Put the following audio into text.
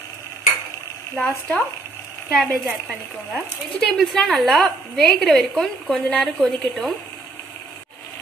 லாஸ்ட்டாக cabbage add பண்ணிக்கோங்க. வெஜிடபிள்ஸ்லாம் நல்லா வேகிற வரைக்கும் கொஞ்ச நேரம் கொதிக்கட்டும்.